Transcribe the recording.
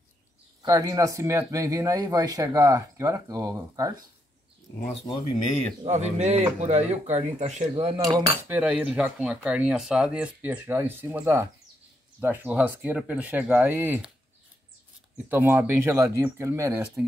Carlinhos Nascimento vem vindo aí, vai chegar... Que hora, ô, Carlos? Umas 9:30. 9:30 por aí, o Carlinhos tá chegando. Nós vamos esperar ele já com a carninha assada e esse peixe já em cima da churrasqueira para ele chegar e tomar uma bem geladinha, porque ele merece. Tem